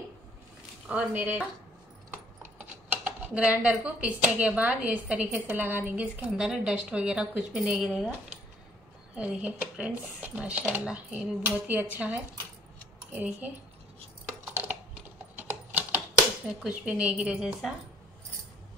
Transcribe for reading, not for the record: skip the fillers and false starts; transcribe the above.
और मेरे ग्राइंडर को पीसने के बाद ये इस तरीके से लगा देंगे, इसके अंदर डस्ट वगैरह कुछ भी नहीं गिरेगा। ये देखिए फ्रेंड्स, माशाल्लाह ये भी बहुत ही अच्छा है। ये देखिए इसमें कुछ भी नहीं गिरे जैसा।